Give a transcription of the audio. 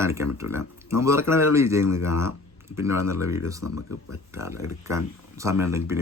കാണിക്കാൻ പറ്റില്ല. നോമ്പ് തുറക്കണ വരെയുള്ള വിജയങ്ങൾ കാണാം. പിന്നെ വന്നുള്ള വീഡിയോസ് നമുക്ക് പറ്റാതെ എടുക്കാൻ സമയമുണ്ടെങ്കിൽ പിന്നെ.